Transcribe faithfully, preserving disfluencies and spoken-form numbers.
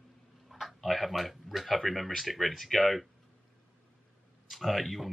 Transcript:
I have my recovery memory stick ready to go. Uh, you will